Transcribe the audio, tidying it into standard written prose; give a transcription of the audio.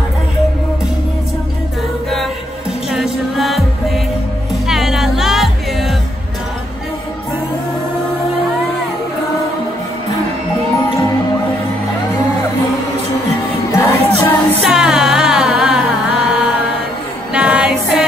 'Cause you love me and I love you. 나의 천사, 나의.